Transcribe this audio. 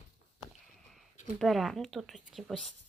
Беремо тут ось такі.